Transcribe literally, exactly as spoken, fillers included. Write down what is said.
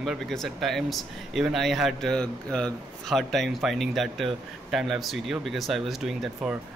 Because at times even I had a, a hard time finding that uh, time-lapse video, because I was doing that for.